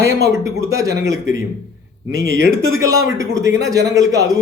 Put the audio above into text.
நியாயமாக விட்டு கொடுத்தா ஜனங்களுக்கு தெரியும். நீங்கள் எடுத்ததுக்கெல்லாம் விட்டு கொடுத்தீங்கன்னா ஜனங்களுக்கு அதுவும்.